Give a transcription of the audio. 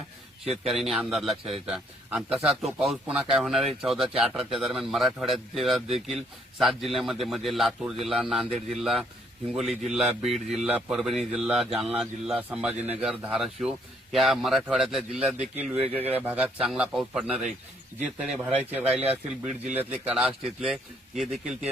शेतकऱ्यांनी अंदाज लक्षात घ्यायचा. आणि तसा तो पाऊस पुन्हा काय होणार आहे, 14च्या 18च्या दरम्यान मराठवाड्यात देखील 7 जिल्ह्यामध्ये, म्हणजे लातूर जिल्हा, नांदेड जिल्हा, हिंगोली जिल्हा, बीड जिल्हा, परभणी जिल्हा, जालना जिल्हा, संभाजीनगर, धाराशिव या मराठवाड्यातल्या जिल्ह्यात देखील वेगवेगळ्या भागात चांगला पाऊस पडणार आहे. जे तळे भरायचे राहिले असतील बीड जिल्ह्यातले, कडा आष्टीतले, ते देखील ते.